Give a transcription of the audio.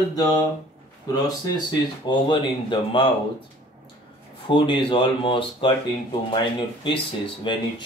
The process is over in the mouth, food is almost cut into minute pieces. When you